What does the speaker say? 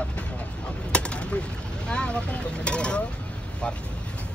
ఒక్క నిమిషం.